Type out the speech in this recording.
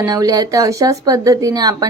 बनवले आहे. तर अशाच पद्धतीने आपण.